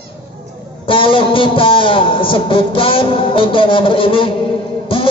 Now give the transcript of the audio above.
Kalau kita sebutkan untuk nomor ini.